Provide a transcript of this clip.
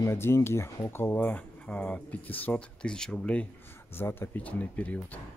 На деньги около 500 тысяч рублей за отопительный период.